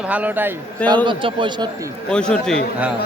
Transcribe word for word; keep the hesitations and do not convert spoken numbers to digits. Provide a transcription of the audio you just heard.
ভালোটাই সর্বোচ্চ পঁয়ষট্টি। পঁয়ষট্টি। হ্যাঁ।